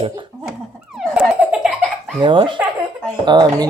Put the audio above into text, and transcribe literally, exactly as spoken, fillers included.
Ne var? Hayır. Aa.